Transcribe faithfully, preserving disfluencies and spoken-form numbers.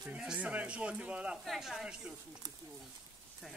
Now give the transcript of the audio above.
Visszamegyünk Zsoltival a lábtásra, füstölt húst itt jó lesz.